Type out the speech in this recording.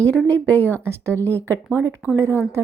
ಈರುಳ್ಳಿ ಬೇಯೋ ಅಷ್ಟರಲ್ಲಿ ಕಟ್ ಮಾಡಿಟ್ಕೊಂಡಿರೋ ಅಂಥ.